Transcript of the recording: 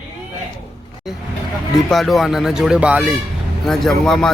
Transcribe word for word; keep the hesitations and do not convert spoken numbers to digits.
દીપાડો અને જોડે બાલી અને જમવામાં.